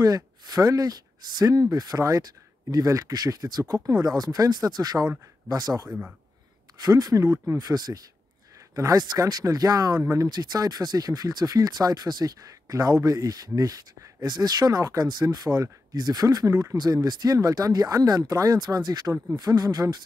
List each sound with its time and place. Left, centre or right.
0.0 s speech: right
5.9 s speech: centre
6.8 s speech: right